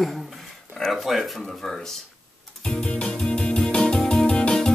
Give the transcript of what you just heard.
Alright, I'll play it from the verse.